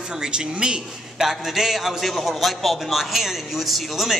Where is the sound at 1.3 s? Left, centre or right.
Centre.